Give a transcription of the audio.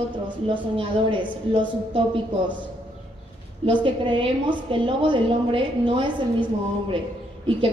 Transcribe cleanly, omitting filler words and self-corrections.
Los soñadores, los utópicos, los que creemos que el lobo del hombre no es el mismo hombre y que